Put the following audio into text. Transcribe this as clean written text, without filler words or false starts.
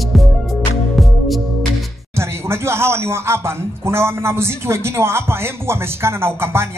Unajua hawa ni wa urban, kuna wanamuziki wengine wa hapa Embu wameshikana na Ukambani.